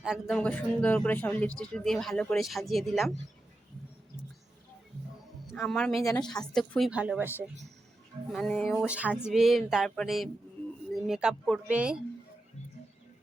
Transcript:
একদম ওকে সুন্দর করে সব লিপস্টিক দিয়ে ভালো করে সাজিয়ে দিলাম। আমার মেয়ে যেন সাজতে খুবই ভালোবাসে, মানে ও সাজবে, তারপরে মেকআপ করবে।